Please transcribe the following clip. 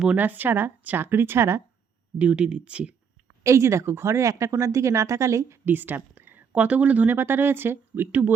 Bonus ছাড়া, চাকরি ছাড়া ডিউটি দিচ্ছি। এই যে দেখো, ঘরের একটা কোণার দিকে না তাকালেই ডিস্টার্ব। কতগুলো ধনেপাতা রয়েছে একটু।